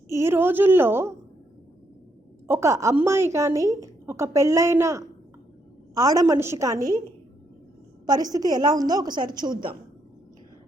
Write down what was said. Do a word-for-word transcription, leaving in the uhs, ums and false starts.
ఈ రోజుల్లో ఒక అమ్మాయి కానీ, ఒక పెళ్ళైన ఆడ మనిషి కానీ పరిస్థితి ఎలా ఉందో ఒకసారి చూద్దాం.